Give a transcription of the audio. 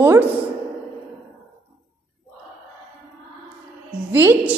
Which.